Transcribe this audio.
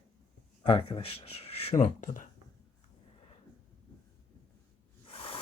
Arkadaşlar şu noktada.